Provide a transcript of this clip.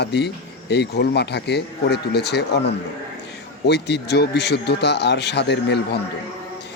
স্বাদই এই ঘোলমাঠাকে করে তুলেছে অনন্য। ঐতিহ্য, বিশুদ্ধতা আর স্বাদের মেলবন্ধন।